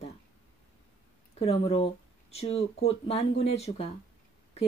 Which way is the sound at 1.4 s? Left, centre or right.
Left.